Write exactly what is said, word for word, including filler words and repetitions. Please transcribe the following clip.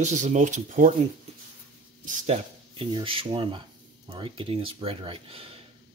This is the most important step in your shawarma, all right, getting this bread right.